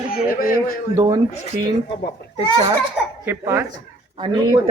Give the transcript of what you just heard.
हे 1, 2, 3, ते 4, हे 5 आणि.